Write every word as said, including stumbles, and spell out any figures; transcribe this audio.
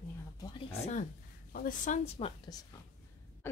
Now the bloody Hey? sun. Well, the sun's mucked us up.